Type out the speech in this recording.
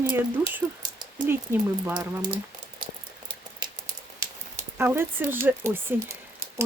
Душу літніми барвами. Але це вже осінь.